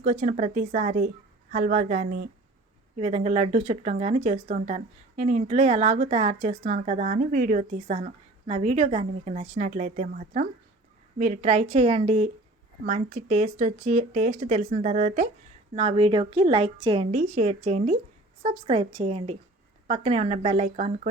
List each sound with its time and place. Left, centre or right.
0.0 s speech: right